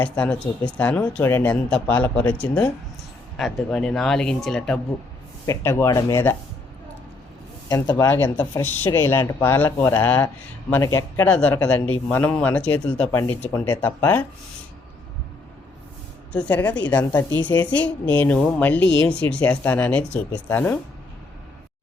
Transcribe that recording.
వేస్తానో చూపిస్తాను. చూడండి ఎంత పాలకూర వచ్చిందో. అదిగోండి 4 ఇంచుల టబ్బు పిట్టగోడ మీద ఎంత బాగా ఎంత ఫ్రెష్గా ఇలాంటి పాలకూర మనకి ఎక్కడా దొరకదండి, మనం మన చేతులతో పండించుకుంటే తప్ప. చూసారు కదా, ఇదంతా తీసేసి నేను మళ్ళీ ఏం సీడ్స్ వేస్తాను అనేది చూపిస్తాను.